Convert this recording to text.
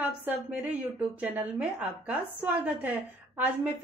आप सब मेरे YouTube channel में आपका स्वागत है। आज मैं